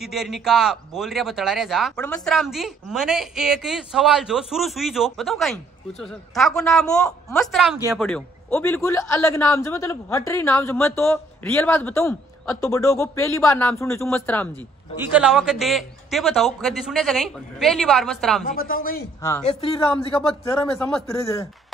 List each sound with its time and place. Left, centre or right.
0.0 s a man's voice: centre
18.4 s speech: left
19.4 s a man's voice: left
20.6 s a man's voice: centre